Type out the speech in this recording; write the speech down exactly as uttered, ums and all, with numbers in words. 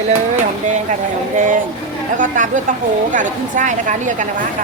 เลยหอมแดงค่ะใส่หอมแดง แล้วก็ตามด้วยต้องโอค่ะหรือขึ้นช่ายนะคะ เรียกกันนะคะ